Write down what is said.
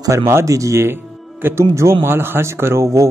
फरमा दीजिए कि तुम जो माल खर्च करो वो।